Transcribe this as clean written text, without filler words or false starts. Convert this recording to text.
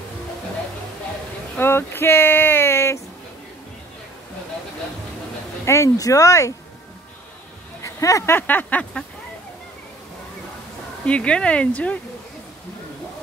Okay. Enjoy. You're gonna enjoy.